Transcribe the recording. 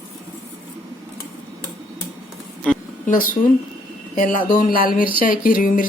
लसूण, याला 2 लाल मिरच्या, एक हिरवी मिरची.